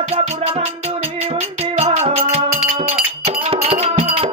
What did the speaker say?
కైలాసపురమందు నీ ఉంటివా.